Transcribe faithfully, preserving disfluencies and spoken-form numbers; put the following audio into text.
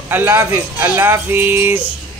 अल्लाह हाफिज़, अल्लाह हाफिज़।